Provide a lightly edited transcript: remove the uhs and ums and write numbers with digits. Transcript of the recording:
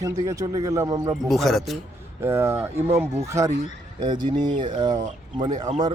এখান থেকে চলে গেলাম আমরা বুখারাতে। ইমাম বুখারী, যিনি মানে আমার